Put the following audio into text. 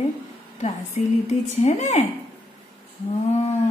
ત્રાસી લીટી છે ને? હા.